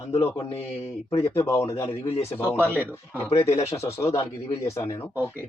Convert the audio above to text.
అందులో కొన్ని ఇప్పుడు చెప్తే బాగుండదు, దాన్ని రివీల్ చేస్తే బాగుంటుంది. పర్లేదు. ఎప్పుడైతే ఎలక్షన్స్ వస్తుందో దానికి రివీల్ చేస్తాను నేను. ఓకే.